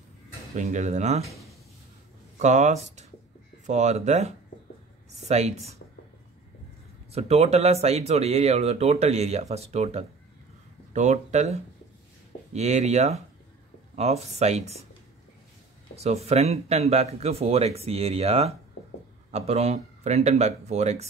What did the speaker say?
So இங்கே எழுதுனா cost for the sides. So டோட்டலாக சைட்ஸோட ஏரியா எவ்வளோ? Total area first, total area of sides. So front and பேக்குக்கு 4x area, அப்புறம் front and back 4x.